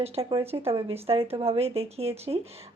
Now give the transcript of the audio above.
চেষ্টা করেছি, তবে বিস্তারিতভাবেই দেখিয়েছি।